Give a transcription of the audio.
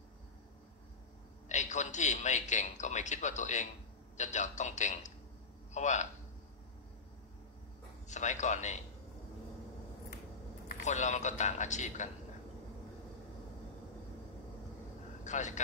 ไอ้คนที่ไม่เก่งก็ไม่คิดว่าตัวเองจะอยากต้องเก่ง เพราะว่า สมัยก่อนนี่ คนเรามันก็ต่างอาชีพกัน ข้าราชก